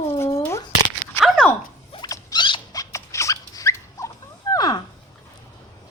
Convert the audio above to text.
Oh no. Ah.